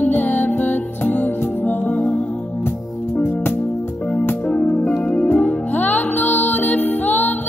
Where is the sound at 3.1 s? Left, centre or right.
Left.